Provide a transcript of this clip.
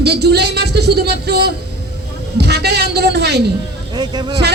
যে জুলাই মাস তো শুধুমাত্র ঢাকায় আন্দোলন হয়নি, সারা